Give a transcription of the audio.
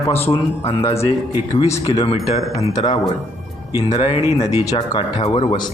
पासून अंदाजे 21 किलोमीटर अंतरावर इंद्रायणी नदीच्या काठावर.